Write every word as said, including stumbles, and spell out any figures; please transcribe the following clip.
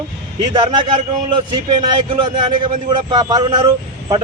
ఈ ధర్నా కార్యక్రమంలో సిపిఐ నాయకులు అనేక మంది కూడా పా- పాల్గొన్నారు. పట్టణ.